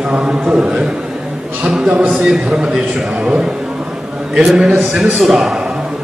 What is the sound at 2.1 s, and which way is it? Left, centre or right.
A man's voice, centre.